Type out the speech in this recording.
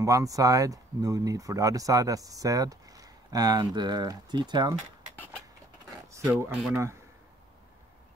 One side, no need for the other side, as I said, and T10. So I'm gonna